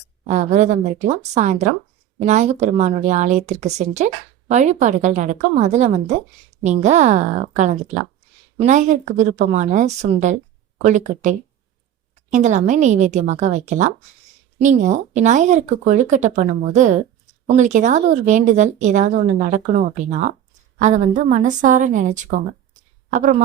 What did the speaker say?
விரதம் இருக்கலாம். சாயந்தரம் விநாயகர் பெருமானுடைய ஆலயத்திற்கு சென்று வழிபாடுகள் நடக்கும். அதில் வந்து நீங்கள் கலந்துக்கலாம். விநாயகருக்கு விருப்பமான சுண்டல், கொழுக்கட்டை இதெல்லாமே நெய்வேத்தியமாக வைக்கலாம். நீங்கள் விநாயகருக்கு கொழுக்கட்டை பண்ணும்போது உங்களுக்கு ஏதாவது ஒரு வேண்டுதல், ஏதாவது ஒன்று நடக்கணும் அப்படின்னா அதை வந்து மனசார நினச்சிக்கோங்க. அப்புறம்.